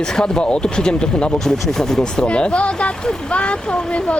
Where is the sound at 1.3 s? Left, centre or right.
Centre; by 3.0 s left.